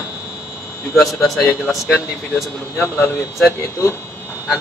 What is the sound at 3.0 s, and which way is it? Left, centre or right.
Speech, left.